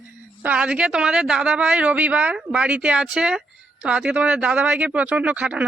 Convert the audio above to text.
তো আজকে তোমাদের দাদাভাই রবিবার বাড়িতে আছে, তো আজকে তোমাদের দাদাভাইকে প্রচণ্ড খাটানো।